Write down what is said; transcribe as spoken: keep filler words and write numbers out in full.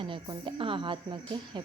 అనుకుంటే ఆ ఆత్మకి.